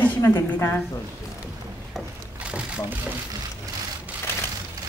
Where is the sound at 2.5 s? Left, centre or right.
Centre.